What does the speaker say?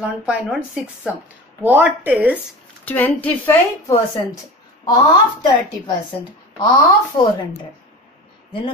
1.16 sum. What is 25% of 30% of 400? என்ன?